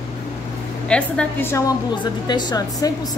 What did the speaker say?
Essa daqui já é uma blusa de texante 100%